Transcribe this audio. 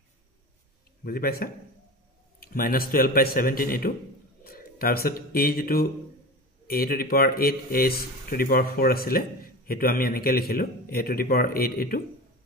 বুজি পাইছা? -12 by 17 এইটো। তাৰপিছত এই যিটো a to the power 8 h to the power 4 আছিলে, সেইটো আমি এনেকৈ লিখিলোঁ, a to the power 8 এইটো।